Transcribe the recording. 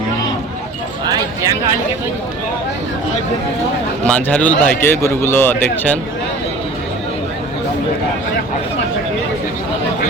মাজহারুল ভাইকে গরুগুলো দেখছেন।